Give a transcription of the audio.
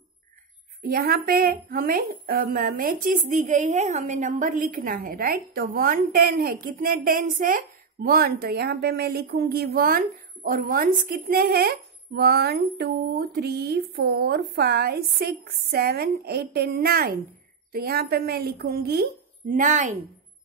यहाँ पे हमें मैचेस दी गई है, हमें नंबर लिखना है, राइट। तो 1 10 है, कितने टेंस है? 1। तो यहाँ पे मैं लिखूंगी 1 और वंस कितने हैं? 1 2 3 4 5 6 7 8 and 9। तो यहाँ पे मैं लिखूंगी 9।